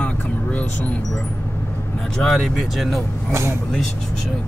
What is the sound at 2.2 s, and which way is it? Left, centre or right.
Speech, centre.